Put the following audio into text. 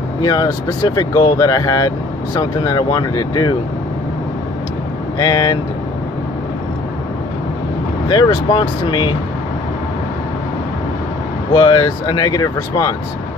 You know, a specific goal that I had, something that I wanted to do. And their response to me was a negative response.